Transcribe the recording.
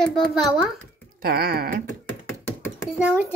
Próbowała? Tak. Znowu.